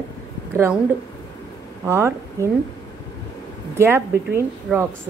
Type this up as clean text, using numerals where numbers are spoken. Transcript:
ground or in gap between rocks.